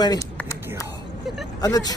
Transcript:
Any. Thank you. And the